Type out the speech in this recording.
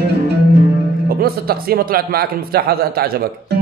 وبنص التقسيمه طلعت معك المفتاح هذا انت عجبك.